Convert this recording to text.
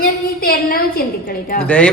ഞാൻ ഈ തരുന്നത് ചിന്തിക്കളിട്ടോ.